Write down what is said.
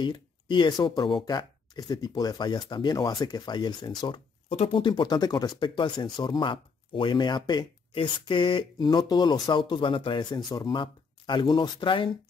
Y eso provoca este tipo de fallas también o hace que falle el sensor. Otro punto importante con respecto al sensor MAP o MAP es que no todos los autos van a traer sensor MAP. Algunos traen.